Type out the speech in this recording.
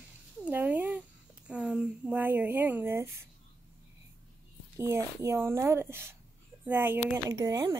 So yeah, while you're hearing this, yeah, you'll notice that you're getting a good image.